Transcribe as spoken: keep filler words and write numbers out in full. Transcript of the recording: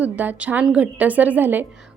सुद्धा छान घट्टसर झाले.